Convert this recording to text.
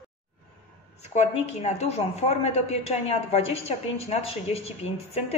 Składniki na dużą formę do pieczenia 25 na 35 cm.